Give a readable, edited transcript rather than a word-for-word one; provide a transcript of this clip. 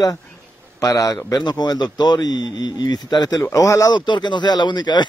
Para vernos con el doctor y visitar este lugar. Ojalá, doctor, que no sea la única vez.